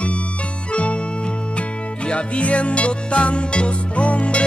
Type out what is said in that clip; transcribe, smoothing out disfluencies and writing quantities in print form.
Y habiendo tantos hombres.